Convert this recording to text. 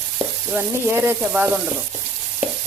ఇవన్నీ ఏరేసే బాధ ఉండదు.